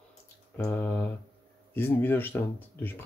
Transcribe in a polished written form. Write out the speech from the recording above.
Diesen Widerstand durchbrechen.